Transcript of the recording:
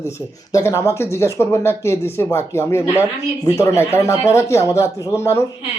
দিছে। দেখেন, আমাকে জিজ্ঞেস করবেন না কে দিছে বা কি, আমি এগুলার ভিতরে নাই, কারণ আপনারা কি আমাদের আত্মীয় স্বজন মানুষ।